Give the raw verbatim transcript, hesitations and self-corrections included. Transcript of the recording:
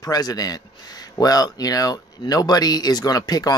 President. Well, you know, nobody is gonna pick on